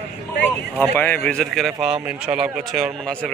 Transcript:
आप आएँ, विज़िट करें फार्म, इंशाल्लाह आपको अच्छे और मुनासिब।